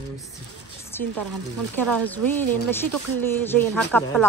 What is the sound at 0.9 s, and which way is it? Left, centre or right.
A woman's voice, centre.